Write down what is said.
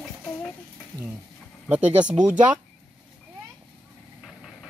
Matigas bujak.